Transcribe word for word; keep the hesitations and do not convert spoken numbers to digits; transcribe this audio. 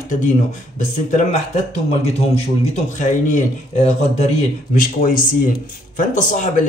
محتاجينه، بس انت لما احتجتهم ما لقيتهمش، ولقيتهم خاينين، آه، غدارين، مش كويسين. فانت صاحب.